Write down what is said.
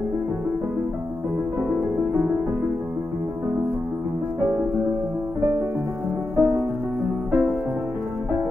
(no speech)